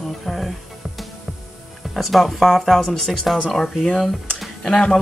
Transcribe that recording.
Okay. That's about 5,000 to 6,000 RPM. And I have my